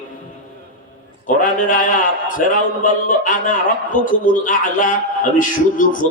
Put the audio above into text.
কোরআনের আয়াত, ফেরাউন বলল আনা রাব্বুকুমুল আ'লা, আমি শুধু।